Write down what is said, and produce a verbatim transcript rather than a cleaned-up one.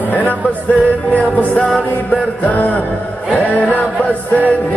È una bestemmia questa libertà, è una bestemmia.